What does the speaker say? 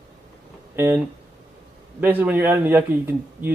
And basically when you're adding the yucca, you can